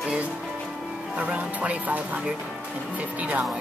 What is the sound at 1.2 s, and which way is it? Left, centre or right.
Speech, right.